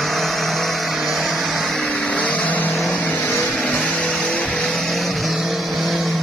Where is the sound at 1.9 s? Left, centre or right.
Centre.